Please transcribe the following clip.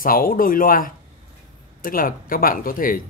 6 đôi loa, tức là các bạn có thể.